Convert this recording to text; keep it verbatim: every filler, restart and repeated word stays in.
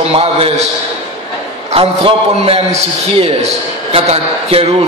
Ομάδες ανθρώπων με ανησυχίες κατά καιρούς.